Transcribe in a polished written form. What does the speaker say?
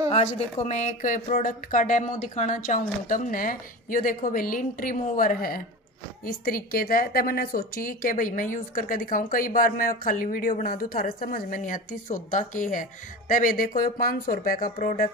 आज देखो मैं एक प्रोडक्ट का डेमो दिखाना चाहूँ हूँ तमने। यो देखो भाई लिंट रिमूवर है इस तरीके से। तो मैंने सोची कि भाई मैं यूज़ करके दिखाऊं। कई बार मैं खाली वीडियो बना दूँ, थारे समझ में नहीं आती सौदा के है। तब ये देखो यो 500 रुपये का प्रोडक्ट।